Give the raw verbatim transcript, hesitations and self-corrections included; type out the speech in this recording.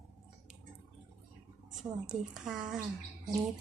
สวัสดีค่ะ วันนี้